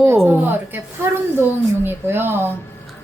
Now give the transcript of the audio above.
그래서 이렇게 팔 운동용이고요.